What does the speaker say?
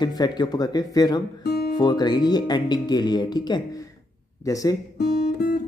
Freight के ऊपर करके फिर हम 4 करेंगे, ये एंडिंग के लिए है, ठीक है। जैसे।